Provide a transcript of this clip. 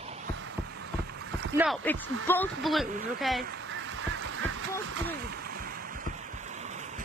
No, it's both blues, okay? It's both blues.